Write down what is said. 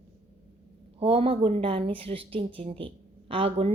హోమగుండాన్ని సృష్టించింది. ఆ.